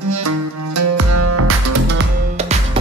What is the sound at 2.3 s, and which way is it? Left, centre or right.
Music, centre.